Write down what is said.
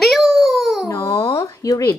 Blue. No, you read.